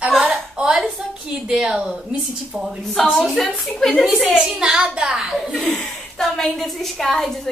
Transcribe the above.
Agora, olha isso aqui dela. Me senti pobre. São 156. Me senti nada. Também desses cards.